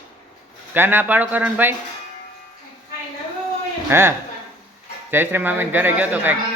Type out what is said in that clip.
કા ના પાડો કરણભાઈ? હા, જયશ્રી મામીને ઘરે ગયો તો કંઈક.